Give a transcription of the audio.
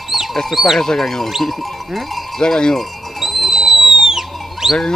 Esta parra já ganhou. Já ganhou. Já ganhou.